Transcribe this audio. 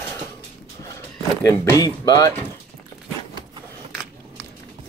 Got them beef, bot.